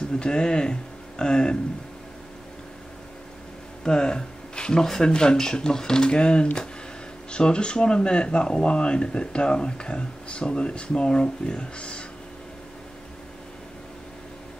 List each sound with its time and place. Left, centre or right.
0.1 s speech: left
3.8 s speech: centre
4.8 s speech: centre